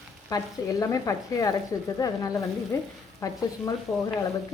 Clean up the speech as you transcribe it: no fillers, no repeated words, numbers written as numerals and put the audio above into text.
பச்சை எல்லாமே பச்சையை அரைச்சி வச்சது. அதனால் வந்து இது பச்சை சுமல் போகிற அளவுக்கு.